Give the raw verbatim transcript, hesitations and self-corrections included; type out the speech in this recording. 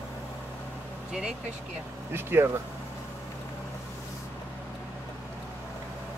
Direita ou esquerda? Esquerda.